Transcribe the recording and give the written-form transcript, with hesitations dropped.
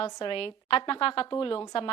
Ulcerate at nakakatulong sa